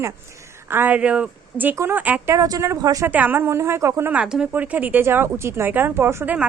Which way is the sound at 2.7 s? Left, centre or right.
Right.